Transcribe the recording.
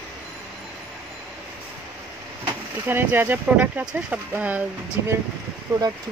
এখানে যা যা প্রোডাক্ট আছে সব জিমের প্রোডাক্ট।